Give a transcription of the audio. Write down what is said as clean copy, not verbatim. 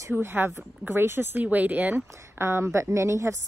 Who have graciously weighed in, but many have